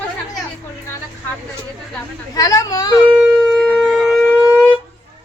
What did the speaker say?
Hello মম।